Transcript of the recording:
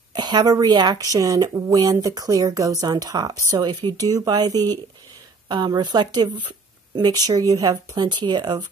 have a reaction when the clear goes on top. So if you do buy the reflective, make sure you have plenty of